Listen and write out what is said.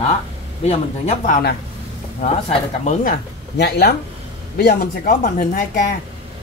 Đó, bây giờ mình thử nhấp vào nè. Đó, xài được cảm ứng nè, nhạy lắm. Bây giờ mình sẽ có màn hình 2K.